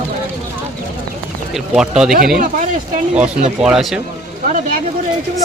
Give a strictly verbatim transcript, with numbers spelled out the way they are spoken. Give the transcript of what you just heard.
এর পরটাও দেখে নিন, কত সুন্দর পর আছে।